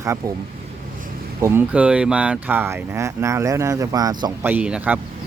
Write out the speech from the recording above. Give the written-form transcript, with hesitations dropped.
ครับ ผมเคยมาถ่ายนะฮะนานแล้วนะจะมา2 ปีนะครับ